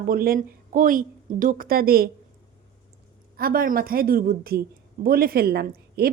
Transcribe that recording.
বললেন, কই দোক্তা দে। আবার মাথায় দুর্বুদ্ধি, বলে ফেললাম।